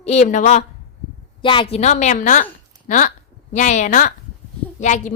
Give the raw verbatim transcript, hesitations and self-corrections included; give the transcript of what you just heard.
อิ่มนะบ่ อยากกินเนาะแม่มเนาะเนาะใหญ่อะเนาะ อยากกิน.